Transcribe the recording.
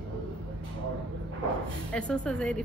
Elles sont.